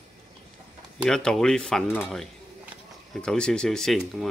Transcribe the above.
而家倒啲粉落去，倒少少先，咁。